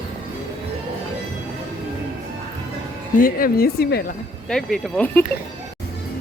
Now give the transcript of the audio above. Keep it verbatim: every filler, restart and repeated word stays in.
မြင်းအမြင်းစီးမယ်လားရိုက်ပေတပုံ။